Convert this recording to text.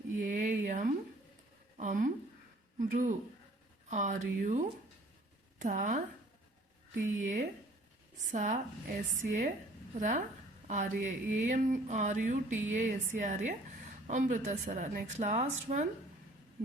AM um ಮೃ RU ತ TA ಸ SA ರ RA, AMRUTASARA, Amritsar. Next, last one.